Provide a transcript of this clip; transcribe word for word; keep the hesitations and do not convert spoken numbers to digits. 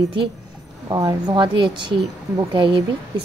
थी और बहुत ही अच्छी बुक है ये भी।